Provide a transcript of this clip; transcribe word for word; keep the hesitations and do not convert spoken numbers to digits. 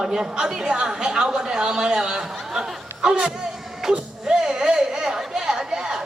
ไง เอาดิเดี๋ยวอ่ะให้เอาก็ได้เอามาเลยมา เอาเลย เฮ้ยเฮ้ยเฮ้ยเอาแย่เอาแย่